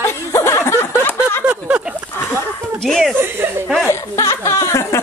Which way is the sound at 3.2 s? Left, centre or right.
Right.